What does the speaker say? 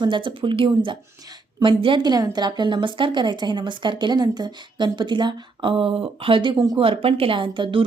जास्वंदाचं फूल घेऊन जा. मंदिरात गेल्यानंतर आपल्याला नमस्कार करायचा आहे. नमस्कार केल्यानंतर गणपतीला हळदी कुंकू अर्पण केल्यानंतर.